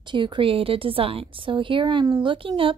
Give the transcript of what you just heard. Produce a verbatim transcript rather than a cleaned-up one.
to create a design. So here I'm looking up